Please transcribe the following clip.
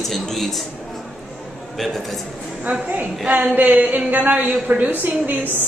And do it very perfectly. Okay, yeah. And in Ghana, are you producing these?